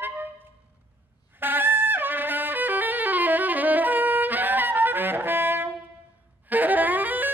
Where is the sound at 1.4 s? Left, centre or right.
Right.